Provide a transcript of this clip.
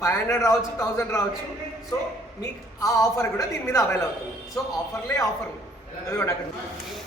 500 రావచ్చు, 1000 రావచ్చు. సో మీకు ఆ ఆఫర్ కూడా దీని మీద అవైల్ అవుతుంది. సో ఆఫర్లే ఆఫర్లు. అదిగోండి అక్కడ.